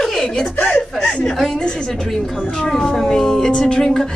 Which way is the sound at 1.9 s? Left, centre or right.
Centre.